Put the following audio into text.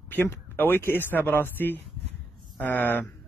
پێم ئەوەی کە ئێستا بەڕاستی.